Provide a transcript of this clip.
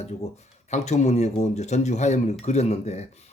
가지고 당초문이고 이제 전지화해문이고 그렸는데.